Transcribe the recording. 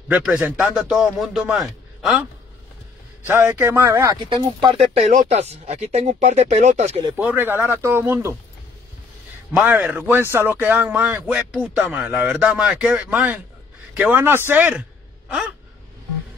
Representando a todo el mundo, mae. ¿Ah? ¿Sabe qué, mae? Vea, aquí tengo un par de pelotas. Aquí tengo un par de pelotas que le puedo regalar a todo el mundo. Mae, vergüenza lo que dan, mae. Jue puta, mae. La verdad, mae. ¿Qué, mae? ¿Qué van a hacer? ¿Ah?